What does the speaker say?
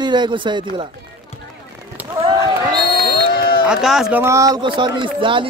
रहेको छ यति बेला। आकाश गमालको सर्भिस जाली।